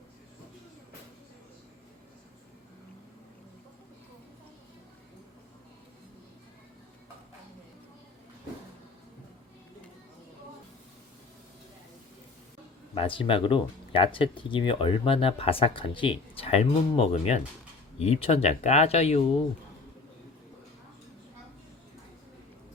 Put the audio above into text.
마지막으로 야채 튀김이 얼마나 바삭한지 잘못 먹으면 입천장 까져요.